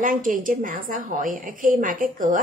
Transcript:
Lan truyền trên mạng xã hội khi mà cái cửa.